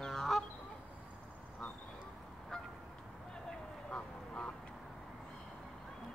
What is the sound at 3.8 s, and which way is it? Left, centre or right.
Duck, left.